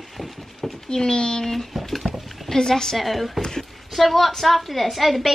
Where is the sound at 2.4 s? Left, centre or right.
Centre.